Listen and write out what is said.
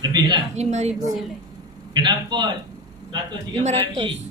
Lebih lah. 5,000. Kenapa 130 500. Mg?